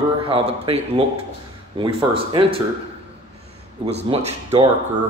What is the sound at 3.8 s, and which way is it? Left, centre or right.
Speech, right.